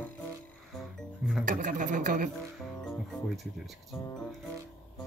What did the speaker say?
なんかガブガブガブガブガブ。ここについてるし、口に。